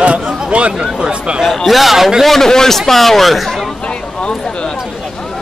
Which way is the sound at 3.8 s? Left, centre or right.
Left.